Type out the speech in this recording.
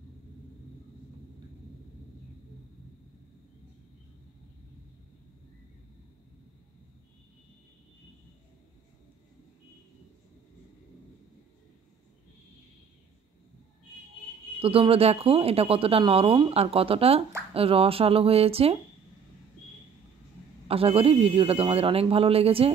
তো তোমরা দেখো এটা কতটা নরম আর কতটা রসালো হয়েছে। আশা করি ভিডিওটা তোমাদের অনেক ভালো লেগেছে।